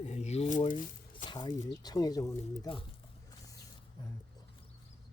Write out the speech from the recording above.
6월 4일 청해정원입니다.